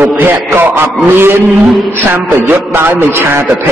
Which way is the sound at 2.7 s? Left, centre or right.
Right.